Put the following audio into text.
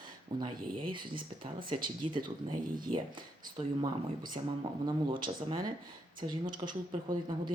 Вона є. Я її сьогодні спиталася, чи діти тут в неї є з тою мамою, бо ця мама, вона молодша за мене. Ця жіночка, що тут приходить на годину.